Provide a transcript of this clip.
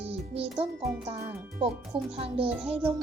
มีต้นโกงกางปกคลุมทางเดินให้ร่ม